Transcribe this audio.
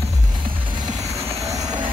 (no speech)